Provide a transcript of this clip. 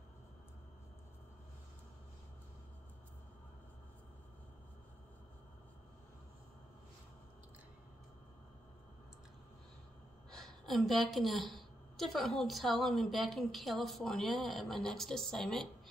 I'm back in a different hotel. I'm back in California at my next assignment.